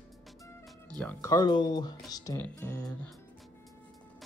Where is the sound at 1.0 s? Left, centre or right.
Centre.